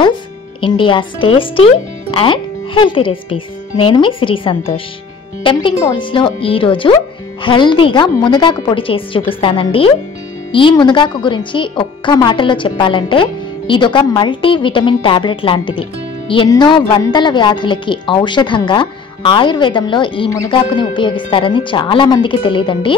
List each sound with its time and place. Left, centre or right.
0.6 s speech: left